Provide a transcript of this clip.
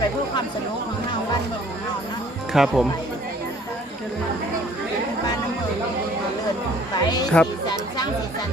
ไปเพื่อความสนุกของเฮาบ้านเมืองของเฮาเนาะ ครับผม บ้านเมืองเลื่อนไป ครับ สีสันสร้างสีสัน